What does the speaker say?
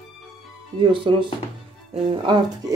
Biliyorsunuz artık.